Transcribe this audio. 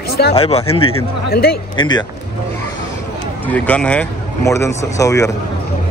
आइबा हिंदी हिंदी। इंडिया। ये गन है more than 100 year.